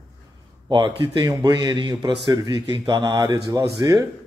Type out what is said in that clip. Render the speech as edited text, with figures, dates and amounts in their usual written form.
Ó, aqui tem um banheirinho para servir quem está na área de lazer.